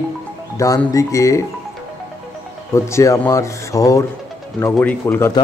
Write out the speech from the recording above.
ডান দিকে হচ্ছে আমার শহর নগরী কলকাতা।